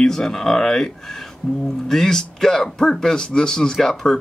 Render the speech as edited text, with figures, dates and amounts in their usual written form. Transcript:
Reason, all right? These got purpose, this one's got purpose.